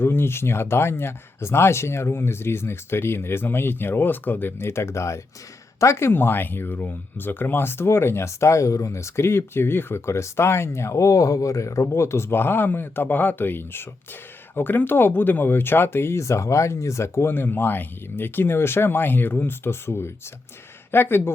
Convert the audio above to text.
Рунічні гадання, значення руни з різних сторін, різноманітні розклади і так далі. Так і магію рун, зокрема створення стаю руни скриптів, їх використання, оговори, роботу з богами та багато іншого. Окрім того, будемо вивчати і загальні закони магії, які не лише магії рун стосуються. Як відбувається